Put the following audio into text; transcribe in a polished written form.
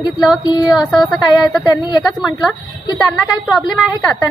सांगितलं की असं असं काही आहे, तर त्यांनी एकच म्हटलं की त्यांना काही प्रॉब्लेम आहे का?